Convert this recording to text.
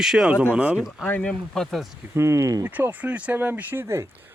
Bir şey o zaman abi. Patates gibi. Aynen bu patates gibi. Bu çok suyu seven bir şey değil.